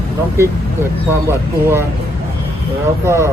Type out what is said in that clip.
น้องกิ๊กเกิดความหวาดกลัว แล้วก็